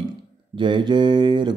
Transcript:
जय जय.